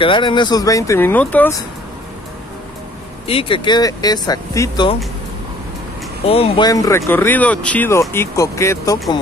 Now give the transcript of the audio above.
Quedar en esos 20 minutos y que quede exactito. Un buen recorrido chido y coqueto, como